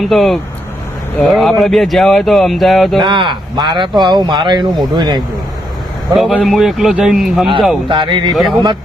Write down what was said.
તો આપણે બે જ્યાં હોય તો સમજાયો તો. ના, મારે તો આવું, મારે એનું મોઢું નહીં જોવું. તો પછી હું એકલો જઈને સમજાવું. તારી રીતે બરોબર? સમજ.